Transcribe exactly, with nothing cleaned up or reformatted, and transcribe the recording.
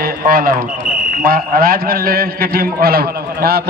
All out, Maharajganj legends की team all out. यहाँ पे।